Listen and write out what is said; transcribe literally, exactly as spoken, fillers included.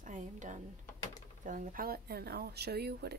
I am done filling the palette and I'll show you what it